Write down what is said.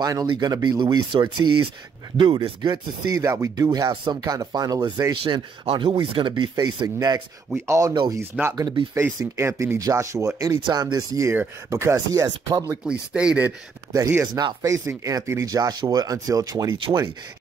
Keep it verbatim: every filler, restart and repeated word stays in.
Finally gonna be Luis Ortiz. Dude, it's good to see that we do have some kind of finalization on who he's gonna be facing next. We all know he's not gonna be facing Anthony Joshua anytime this year because he has publicly stated that he is not facing Anthony Joshua until twenty twenty.